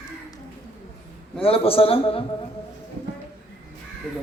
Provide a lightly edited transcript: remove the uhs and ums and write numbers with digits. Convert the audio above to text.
നിങ്ങളിപ്പോ സ്ഥലം?